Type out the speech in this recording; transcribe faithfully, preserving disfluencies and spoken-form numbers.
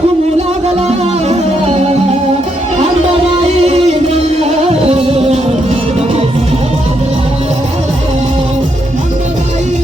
घुमू लागला अंबाबाई. अंबाबाई.